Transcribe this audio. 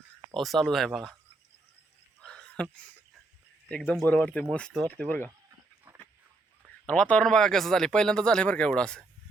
पाऊस चालूच आहे बघा. एकदम बरं वाटते, मस्त वाटते बरं का. आणि वातावरण बघा कसं झाले, पहिल्यांदा झाले बरं का एवढं असं.